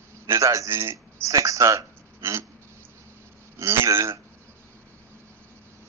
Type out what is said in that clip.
Nou ta di 500 000.